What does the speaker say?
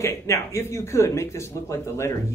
Okay, now, if you could make this look like the letter